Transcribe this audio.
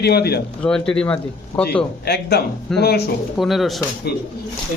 মাদিরা। Royal teddy মাদি কত? একদম 1500। 1500।